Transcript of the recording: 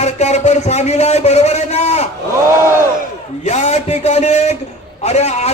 सरकार पण सामील आहे, बरोबर आहे ना? या ठिकाणी अरे.